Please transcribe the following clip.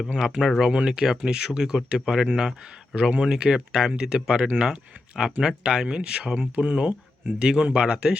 এবং আপনার রমণীকে আপনি সুখী করতে পারেন না, রমণীকে টাইম দিতে পারেন না, আপনার টাইমিং সম্পূর্ণ দ্বিগুণ বাড়াতে।